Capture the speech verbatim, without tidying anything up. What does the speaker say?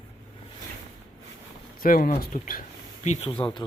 Це у нас тут піцу завтра.